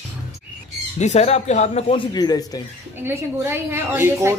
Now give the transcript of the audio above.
जी sir, आपके हाथ में कौन सी ब्रीड है इस time? English angora ही है और ये।